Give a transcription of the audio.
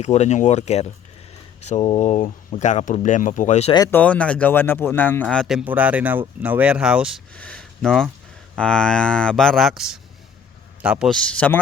Likuran yung worker. So, magkakaproblema po kayo. So, eto, nakagawa na po ng temporary na warehouse, no? Barracks. Tapos, sa mga